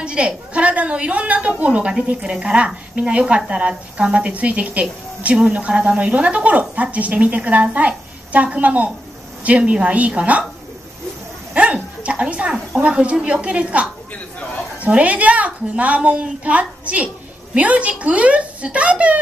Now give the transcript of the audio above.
じで体のいろんなところが出てくるから、みんなよかったら頑張ってついてきて、自分の体のいろんなところタッチしてみてください。じゃあくまモン、準備はいいかな？うん。じゃあお兄さん、音楽準備 OK ですか？ OK ですよ。それではくまモンタッチ、ミュージックスタート。